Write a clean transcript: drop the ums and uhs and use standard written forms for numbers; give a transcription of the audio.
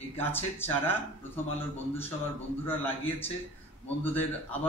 এই গাছের চারা প্রথম আলোর বন্ধুসভার বন্ধুরা লাগিয়েছে। বন্ধুদের আবার।